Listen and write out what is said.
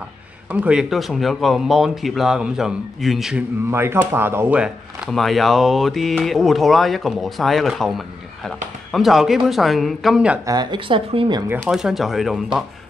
咁佢亦都送咗個 mon 貼啦，咁就完全唔係 cover 到嘅，同埋有啲保護套啦，一個磨砂，一個透明嘅，係啦。咁就基本上今日XZ Premium 嘅開箱就去到咁多。